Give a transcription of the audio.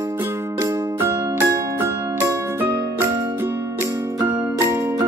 (no speech)